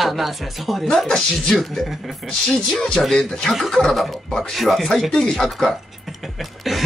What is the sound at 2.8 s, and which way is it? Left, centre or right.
Speech, centre.